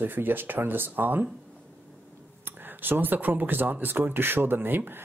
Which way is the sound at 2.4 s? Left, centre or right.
Right.